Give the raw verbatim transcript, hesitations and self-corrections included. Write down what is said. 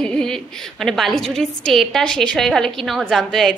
মানে বালিজুড়ির স্টেটা শেষ হয়ে গেল কি না ও জানতে চাইছে।